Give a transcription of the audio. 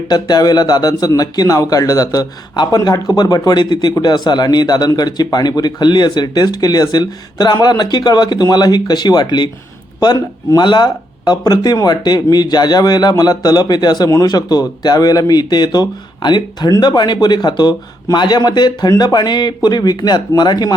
भेटतात त्यावेळेला दादांचं नक्की नाव काढलं जातं. आपण घाटकोपर भटवाडी तिथे कुठे असाल आणि दादांकडची पाणीपुरी खाल्ली असेल, टेस्ट केली असेल, तर आम्हाला नक्की कळवा की तुम्हाला ही कशी वाटली. पण मला अप्रतिम वाटते. मी ज्या ज्या वेळेला मला तलप येते असं म्हणू शकतो, त्यावेळेला मी इथे येतो आणि थंड पाणीपुरी खातो. माझ्या मते थंड पाणीपुरी विकण्यात मराठी.